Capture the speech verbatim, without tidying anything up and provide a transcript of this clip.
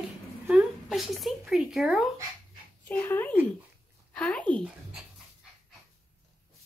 Huh? What you see, pretty girl? Say hi. Hi.